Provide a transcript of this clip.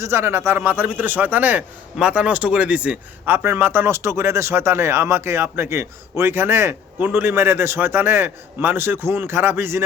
জানে না, তার মাথার ভিতরে শয়তানে মাথা নষ্ট করে দিছে। আপনার মাথা নষ্ট করে দেয় শয়তানে, আমাকে আপনাকে। ওইখানে কুণ্ডলি মেরে দেয় শয়তানে, মানুষের খুন খারাপই।